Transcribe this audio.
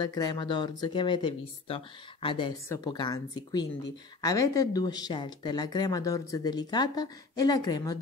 Crema d'orzo che avete visto adesso poc'anzi. Quindi avete due scelte, la crema d'orzo delicata e la crema